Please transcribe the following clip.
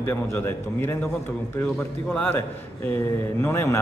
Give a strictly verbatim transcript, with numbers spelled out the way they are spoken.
Abbiamo già detto, mi rendo conto che è un periodo particolare, eh, non è una